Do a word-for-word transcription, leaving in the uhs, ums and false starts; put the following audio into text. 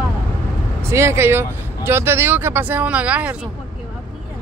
Sí, es que yo, yo te digo que pases a una Gerson. Sí, porque va.